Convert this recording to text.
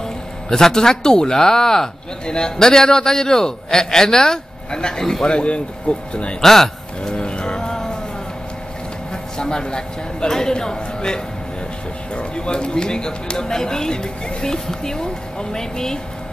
Satu-satu lah. Tadi ada orang tanya dulu. Anna? What are you going to cook tonight? Ha. Sambal belacan. I don't know. Yeah, sure. You want to make a film? Maybe fish stew or maybe.